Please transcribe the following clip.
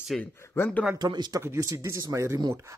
Saying. When Donald Trump is talking, you see, this is my remote.